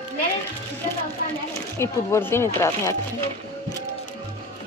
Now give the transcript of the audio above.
И подвързини трябват някакви.